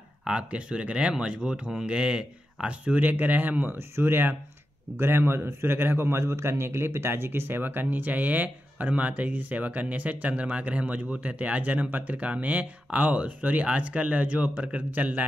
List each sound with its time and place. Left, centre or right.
0.2 s a man's voice: right